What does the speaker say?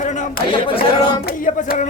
ശരണം. അയ്യപ്പ ശരണം. അയ്യപ്പ ശരണം.